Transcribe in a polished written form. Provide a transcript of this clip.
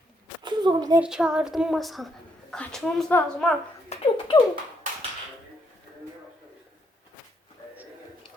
Bütün zombileri çağırdım Masal. Kaçmamız lazım ha. Piu piu.